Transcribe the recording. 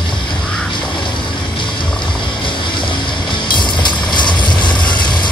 (no speech)